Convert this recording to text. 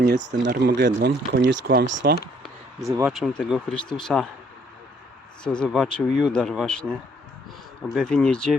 Koniec, ten Armagedon, koniec kłamstwa. Zobaczą tego Chrystusa, co zobaczył Judasz właśnie. Objawienie.